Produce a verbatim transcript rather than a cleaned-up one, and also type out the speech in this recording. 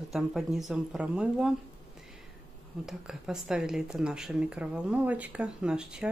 Там под низом промыла. Вот так поставили, это наша микроволновочка, наш чай.